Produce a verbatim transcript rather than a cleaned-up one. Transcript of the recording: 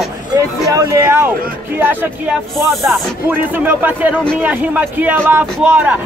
Esse é o Leal, que acha que é foda. Por isso, meu parceiro, minha rima aqui ela aflora.